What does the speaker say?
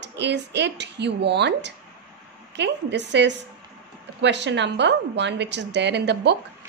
is it you want? Okay, this is question number 1 which is there in the book.